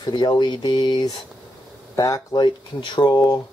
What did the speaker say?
For the LEDs, backlight control.